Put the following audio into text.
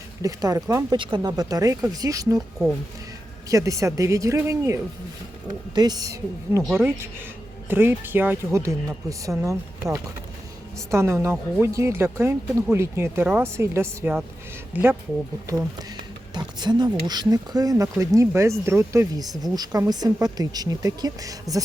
Ліхтарик лампочка на батарейках зі шнурком. 59 гривень, десь, ну, горить 3-5 годин написано. Так, стане у нагоді для кемпінгу, літньої тераси і для свят, для побуту. Так, це навушники накладні бездротові, з вушками симпатичні такі. За